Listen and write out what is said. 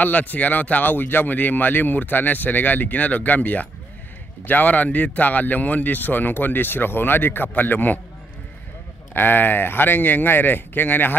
Allah tigana taxa wujamundi Mali, Mauritanie, Sénégal, Guinée do Gambia. Jawara ndi taxa lemondi soninko ndi siro hono a di kapalle mo. Harenge ŋa yere, ke ŋa ni.